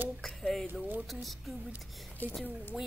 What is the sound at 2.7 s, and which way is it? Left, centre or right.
Speech, centre.